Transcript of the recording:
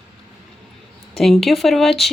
Thank you for watching.